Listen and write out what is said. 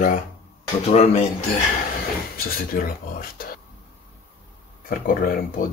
Naturalmente sostituire la porta, far correre un po'